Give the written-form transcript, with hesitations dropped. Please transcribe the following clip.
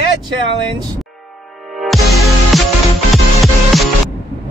Challenge.